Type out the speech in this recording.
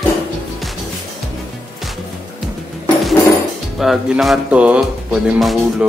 Pag inangat to, pwede mahulog.